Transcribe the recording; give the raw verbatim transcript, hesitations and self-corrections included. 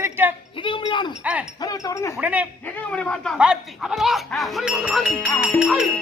இருக்க. இது முடியாது. ஆ. தெரிவித்த உடனே உடனே எங்க பார்த்தார். பார்த்து. அவரோ ஆ. மணிமுகமாரி. ஆ.